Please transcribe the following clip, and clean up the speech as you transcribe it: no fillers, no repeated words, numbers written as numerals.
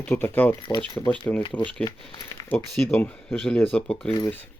Тут така от пачка, бачите, вони трошки оксидом железа покрились.